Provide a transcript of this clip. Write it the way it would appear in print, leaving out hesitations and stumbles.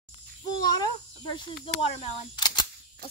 Full auto versus the watermelon.